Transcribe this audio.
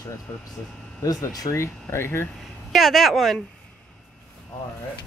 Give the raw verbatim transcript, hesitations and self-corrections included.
Insurance purposes. This is the tree right here. Yeah, that one. All right.